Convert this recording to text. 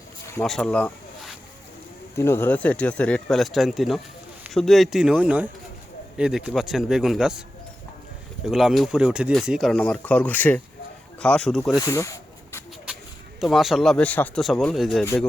মাশাল্লাহ তিনও ধরেছে। এটি হচ্ছে রেড প্যালেস্টাইন তিনও। শুধু এই তিনই নয়, এই দেখতে পাচ্ছেন বেগুন গাছ, এগুলো আমি উপরে উঠে দিয়েছি কারণ আমার খরগোশে খাওয়া শুরু করেছিল। তো মাশাল্লাহ বেশ স্বাস্থ্য সবল এই যে বেগুন।